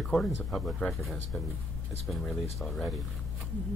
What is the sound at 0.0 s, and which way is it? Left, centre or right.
Speech, centre.